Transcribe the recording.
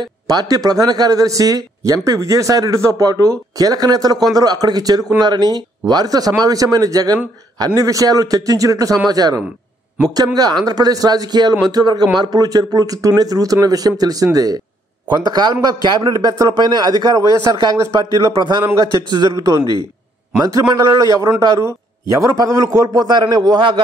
Party ప్రధాన కార్యదర్శి MP విజయసాయిరెడ్డితో పాటు కీలక నేతలు కొందరు అక్కడికి చేరుకున్నారని, వారితో సమావేశమైన జగన్ అన్ని విషయాలు చర్చించినట్లు సమాచారం. ముఖ్యంగా ఆంధ్రప్రదేశ్ రాజకీయాలు మంత్రివర్గ మార్పులు చేర్పులు చుట్టూనే తిరుగుతున్న విషయం తెలిసిందే. కొంతకాలంగా కేబినెట్ బెర్తలపైనే అధికార వైఎస్ఆర్ కాంగ్రెస్ పార్టీలో ప్రధానంగా చర్చ జరుగుతోంది. మంత్రిమండలిలో ఎవరుంటారు, ఎవరు పదవులు కోల్పోతారనే ఊహాగానాలు.